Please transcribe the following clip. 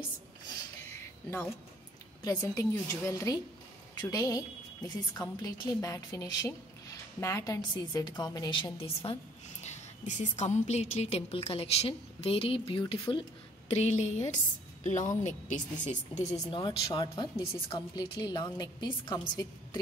Now presenting you jewelry today. This is completely matte finishing, matte and CZ combination. This one, this is completely temple collection, very beautiful, 3 layers long neck piece. This is not short one, this is completely long neck piece, comes with